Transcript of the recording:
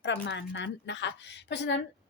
ประมาณนั้นนะคะ เพราะฉะนั้น